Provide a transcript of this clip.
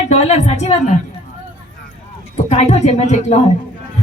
Dollar, સાચી વાત ને? તો કાઢો જેમાં જેટલા હોય.